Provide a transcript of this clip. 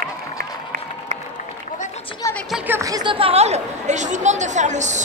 On va continuer avec quelques prises de parole et je vous demande de faire le